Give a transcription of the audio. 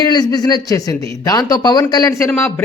Release business చేసింది. దాంతో Pawan Kalyan cinema.